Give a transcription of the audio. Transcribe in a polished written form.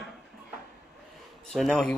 So now he